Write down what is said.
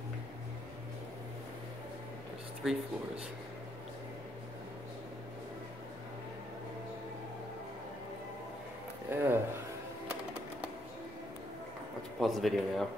There's 3 floors. Yeah. Let's pause the video now.